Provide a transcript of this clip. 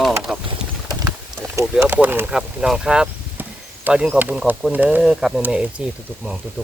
ครับ ปลูกเหลือปนกันครับพี่น้องครับ ปาดินขอบบุญขอบคุณเด้อครับแม่แม่ FC ทุกๆหม่องทุกๆ